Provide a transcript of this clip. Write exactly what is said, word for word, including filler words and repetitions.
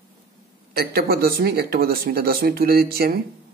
একটা পর দশমিক, একটা পর দশমিক, তা দশমিক তুলে দিচ্ছি আমি।